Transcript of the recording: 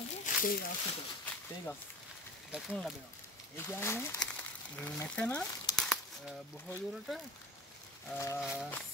තේ ගස් තේ ගස් දක්නට ලැබෙනවා. ඒ කියන්නේ මෙතන බොහෝ දුරට.